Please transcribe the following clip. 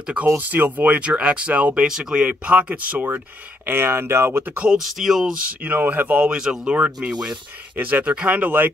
The Cold Steel Voyager XL, basically a pocket sword, and what the Cold Steels, you know, have always allured me with is that they're kind of like